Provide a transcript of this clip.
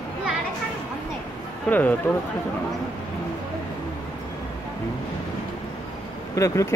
이 아래 사람 많네. 그래, 떨어뜨리잖아. 응. 그래, 그렇게.